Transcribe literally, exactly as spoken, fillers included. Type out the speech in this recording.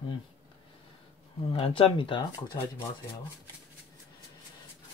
음, 음, 안 짭니다. 걱정하지 마세요.